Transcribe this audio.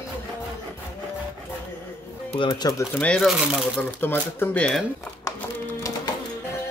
We're gonna chop the tomatoes, vamos a cortar los tomates también.